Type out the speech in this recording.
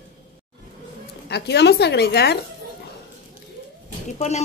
Aquí vamos a agregar, aquí ponemos.